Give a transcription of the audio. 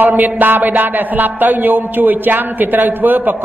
មាតាបិតាដែលស្លាប់ទៅ ញោមជួយចាំ គេត្រូវធ្វើប្រក